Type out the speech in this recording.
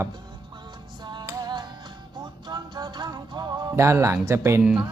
ด้านหลังจะเป็น